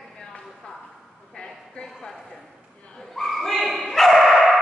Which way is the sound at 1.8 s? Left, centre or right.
Centre.